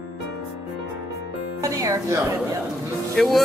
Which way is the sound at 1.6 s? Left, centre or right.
Right.